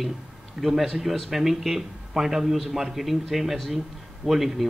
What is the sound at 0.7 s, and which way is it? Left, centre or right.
A man's voice, centre.